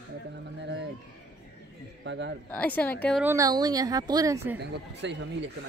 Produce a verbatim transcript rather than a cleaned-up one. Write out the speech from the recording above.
Para tener manera de pagar. Ay, se me quebró una uña, apúrense. Tengo seis familias que